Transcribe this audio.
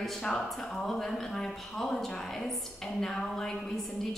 Reached out to all of them and I apologized, and now like we send each